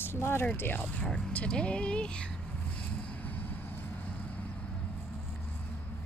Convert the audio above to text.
Lauderdale Park today.